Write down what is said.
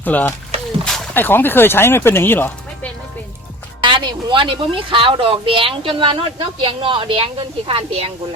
เหรอ ไอของที่เคยใช้ไม่เป็นอย่างนี้เหรอ ไม่เป็นไม่เป็น นี่หัวนี่บ่มีขาวดอกแดงจนว่านอกเกียงนอแดงจนขี้ข้านแดงกุน